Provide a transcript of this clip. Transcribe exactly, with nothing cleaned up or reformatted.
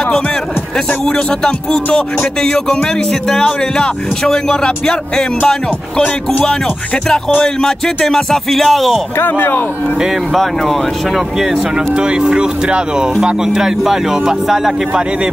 Comer. De seguro sos tan puto que te dio comer y se te abre la. Yo vengo a rapear en vano con el cubano que trajo el machete más afilado. ¡Cambio! En vano, yo no pienso, no estoy frustrado. Va contra el palo, pasala que pared.